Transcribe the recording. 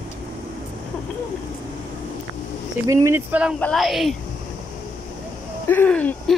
7 minutes pa lang pala eh.